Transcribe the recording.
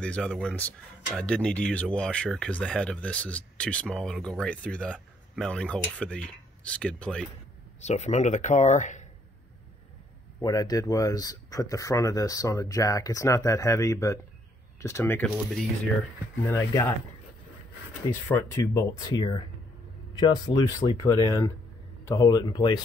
These other ones, I did need to use a washer because the head of this is too small. It'll go right through the mounting hole for the skid plate. So from under the car, what I did was put the front of this on a jack. It's not that heavy, but just to make it a little bit easier. And then I got these front two bolts here just loosely put in to hold it in place.